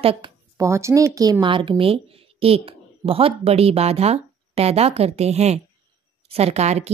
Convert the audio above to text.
तक पहुंचने के मार्ग में एक बहुत बड़ी बाधा पैदा करते हैं। सरकार की।